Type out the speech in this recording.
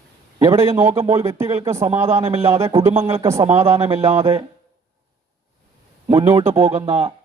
എവിടെയും നോക്കുമ്പോൾ വ്യക്തികൾക്ക് സമാധാനമില്ലാതെ, കുടുംബങ്ങൾക്ക് സമാധാനമില്ലാതെ മുന്നോട്ട് പോകുന്ന.